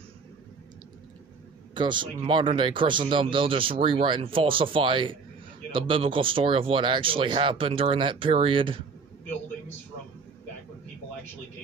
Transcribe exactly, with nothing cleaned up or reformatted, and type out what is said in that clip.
Because modern day Christendom, they'll just rewrite and falsify the biblical story of what actually happened during that period. Buildings from back when people actually gave.